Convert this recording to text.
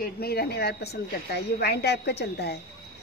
Shade में ही रहने वाला पसंद करता है। ये वाइन टाइप का चलता है।